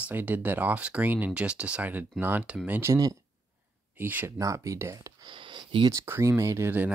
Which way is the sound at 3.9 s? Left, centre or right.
Right.